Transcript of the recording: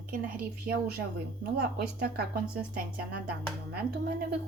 Нагрів я вже вимкнула. Ось така консистенція на даний момент у мене виходить.